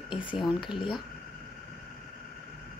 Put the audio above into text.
AC on कर लिया।